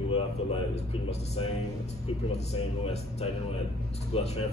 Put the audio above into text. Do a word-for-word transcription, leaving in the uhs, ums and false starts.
Well, I feel like it's pretty much the same. It's pretty much the same room as tight end room at school I transferred.